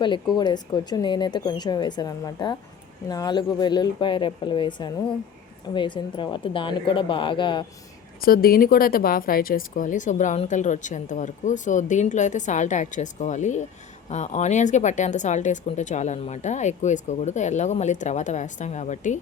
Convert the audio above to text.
ఎక్కువ కూడా వేసుకోవచ్చు, నేనైతే కొంచెం వేసాను అనమాట. 4 వెల్లుల్లిపాయ రెప్పలు వేసాను. వేసిన తర్వాత దాన్ని కూడా బాగా, సో దీన్ని కూడా అయితే బాగా ఫ్రై చేసుకోవాలి. So brown colour వచ్చేంత వరకు. సో దీంట్లో అయితే సాల్ట్ యాడ్ చేసుకోవాలి. ఆనియన్స్కి పట్టేంత సాల్ట్ వేసుకుంటే చాలు అనమాట, ఎక్కువ వేసుకోకూడదు. ఎలాగో మళ్ళీ తర్వాత వేస్తాం కాబట్టి.